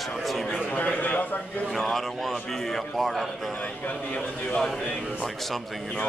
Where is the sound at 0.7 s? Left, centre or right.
Left.